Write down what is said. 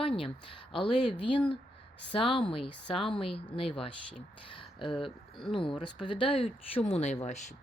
Але він самий-самий найважчий. Ну, розповідаю, чому найважчий.